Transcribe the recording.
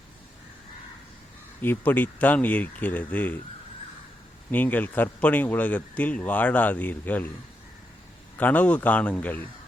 இப்படித்தான் இருக்கிறது. நீங்கள் கற்பனை உலகத்தில் வாழாதீர்கள். கனவு காணுங்கள்.